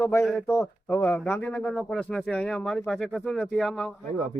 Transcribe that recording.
ભાઈ, એ તો હવે ગાંધીનગરનો પ્રશ્ન છે, અહીંયા અમારી પાસે કશું નથી. આમાં.